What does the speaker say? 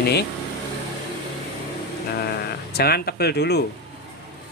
Ini. Nah, jangan tebel dulu.